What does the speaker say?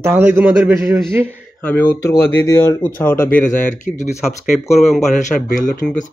তাহলেই তোমাদের বেশি বেশি আমি উত্তরগুলো দিয়ে দেওয়ার উৎসাহটা বেড়ে যায় আর কি। যদি সাবস্ক্রাইব করো এবং পাশে bell button press.